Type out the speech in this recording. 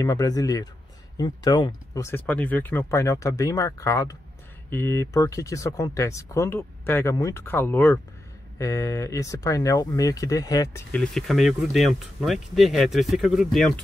Brasileiro. Então, vocês podem ver que meu painel está bem marcado. E por que que isso acontece? Quando pega muito calor, esse painel meio que derrete, ele fica meio grudento. Não é que derrete, ele fica grudento.